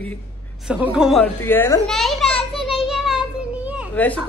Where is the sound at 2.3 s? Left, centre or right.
Left.